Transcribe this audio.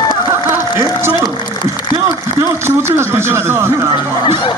え、ちょっとでも気持ちよかったです。気持ちよかった。